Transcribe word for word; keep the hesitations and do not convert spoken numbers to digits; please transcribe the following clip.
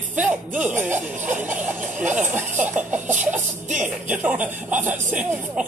Felt good. Yeah. Just did. You know, I'm not saying wrong.